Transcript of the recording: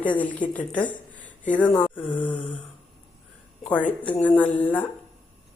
അതിലേക്ക് ഇട്ടിട്ട് ഇത് നല്ല.